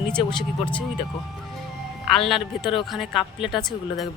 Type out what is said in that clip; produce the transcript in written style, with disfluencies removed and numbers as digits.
নিচে বসে কি করছে ওই দেখো, আলনার ভেতরে ওখানে কাপ প্লেট আছে, ওগুলো দেখো।